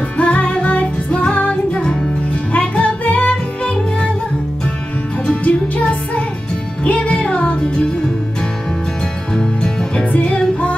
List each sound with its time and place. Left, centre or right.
0.2 s music: left
5.3 s music: left
9.3 s music: centre